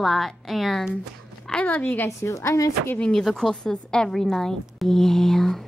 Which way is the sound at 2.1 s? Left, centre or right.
Left.